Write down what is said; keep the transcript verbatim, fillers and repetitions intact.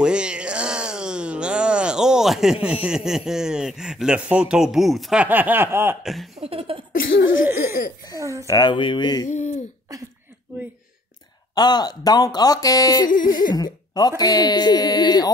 Et, euh, oh, le photo booth. Ah oui, oui. Oui. Ah, donc, OK. OK.